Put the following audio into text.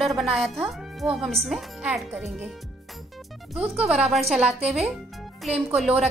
बनाया था वो अब हम इसमें ऐड करेंगे। दूध को बराबर चलाते हुए फ्लेम को लो।